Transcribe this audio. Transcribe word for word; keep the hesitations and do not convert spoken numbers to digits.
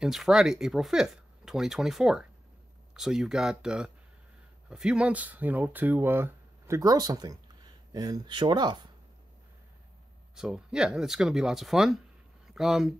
And it's Friday, April fifth, twenty twenty-four. So you've got uh, a few months, you know, to, uh, to grow something and show it off. So yeah, and it's gonna be lots of fun. Um,